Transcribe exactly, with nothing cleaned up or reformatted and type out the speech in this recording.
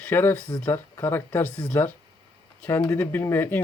Şerefsizler, karaktersizler, kendini bilmeyen.